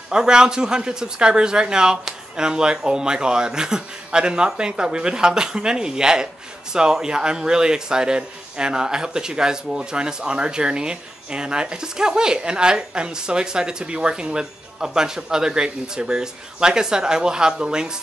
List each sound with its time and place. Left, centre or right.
0.1 s a man's voice: centre